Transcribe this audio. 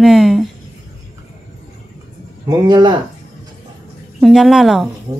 Nè. Mong nhá là. Mong nhá là lọ.